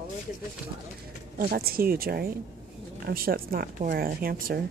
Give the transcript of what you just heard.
Oh, that's huge, right? I'm sure that's not for a hamster.